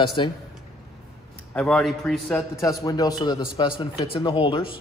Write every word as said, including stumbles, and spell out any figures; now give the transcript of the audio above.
Testing. I've already preset the test window so that the specimen fits in the holders.